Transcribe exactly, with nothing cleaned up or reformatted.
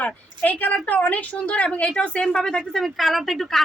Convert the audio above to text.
এই কালারটা অনেক সুন্দর এবং এটাও সেম ভাবে থাকতেছে। আমি কালারটা একটু।